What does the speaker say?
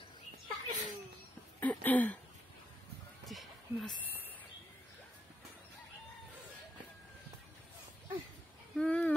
Mas.